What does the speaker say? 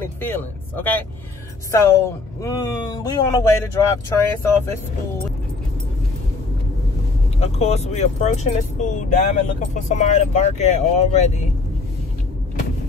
Feelings, okay? So we on the way to drop Trance off at school. Of course, we approaching the school. Diamond looking for somebody to bark at already.